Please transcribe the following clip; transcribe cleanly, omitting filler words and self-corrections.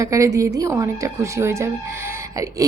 আকারে দিয়ে দিই, ও অনেকটা খুশি হয়ে যাবে। আর এই